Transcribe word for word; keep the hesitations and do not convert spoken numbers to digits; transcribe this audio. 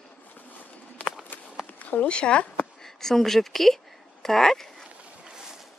Holusia, są grzybki? Tak?